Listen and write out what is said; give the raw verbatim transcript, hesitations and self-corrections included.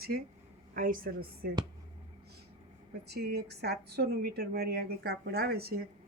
છે, આ સરસ છે. પછી એક સાતસોનું મીટર મારી આગળ કાપડ આવે છે.